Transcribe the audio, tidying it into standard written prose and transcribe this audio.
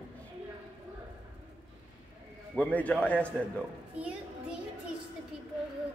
What made y'all ask that though? Do you teach the people who